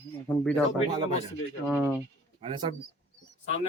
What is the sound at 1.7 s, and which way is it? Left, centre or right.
Speech, centre.